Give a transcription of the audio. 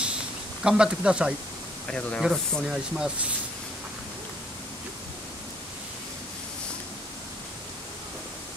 頑張ってください。ありがとうございます。よろしくお願いします。